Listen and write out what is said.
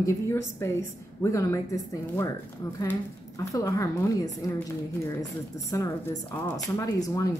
Give you your space. We're going to make this thing work, okay? I feel a harmonious energy here is the center of this all. Somebody is wanting